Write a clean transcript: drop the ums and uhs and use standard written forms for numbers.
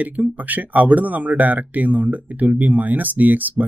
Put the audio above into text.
ആയിരിക്കും, പക്ഷേ അവിടുന്ന് നമ്മൾ ഡയറക്റ്റ് ചെയ്യുന്നതുകൊണ്ട് it will be minus dx by.